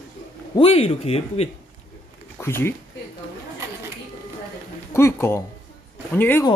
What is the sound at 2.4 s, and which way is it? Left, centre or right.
Speech, centre.